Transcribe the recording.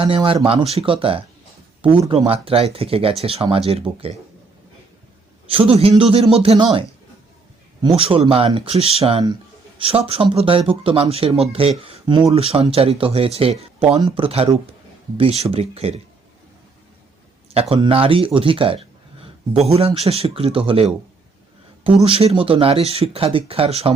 নেওয়ার মানসিকতা পূর্ণ মাত্রায় থেকে গেছে সমাজের বুকে। শুধু হিন্দুদের মধ্যে নয়, মুসলমান, খ্রিস্টান সব সম্প্রদায়ভুক্ত মানুষের মধ্যে মূল সঞ্চারিত হয়েছে পণ প্রথারূপ বিষবৃক্ষের। এখন নারী অধিকার বহুলাংশে স্বীকৃত হলেও পুরুষের মতো নারীর শিক্ষা দীক্ষার।